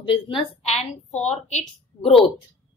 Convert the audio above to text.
Business and for its growth.